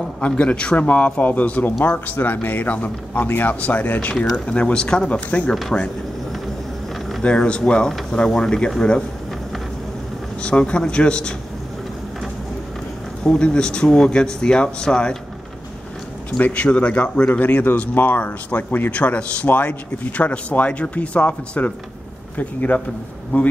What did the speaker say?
I'm going to trim off all those little marks that I made on the outside edge here, and there was kind of a fingerprint there as well that I wanted to get rid of. So I'm kind of just holding this tool against the outside to make sure that I got rid of any of those mars. Like when you try to slide, if you try to slide your piece off instead of picking it up and moving.